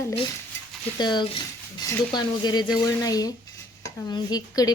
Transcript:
झालं आहे. इथं दुकान वगैरे जवळ नाही आहे. मग ही कडी.